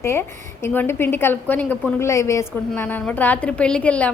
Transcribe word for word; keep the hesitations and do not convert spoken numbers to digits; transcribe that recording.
ఇంకోండి పిండి కలుపుకొని ఇంకా పునుగులు అవి వేసుకుంటున్నాను అనమాట. రాత్రి పెళ్ళికి వెళ్ళాము.